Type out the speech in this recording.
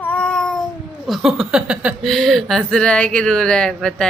हंस रहा है कि रो रहा है पता।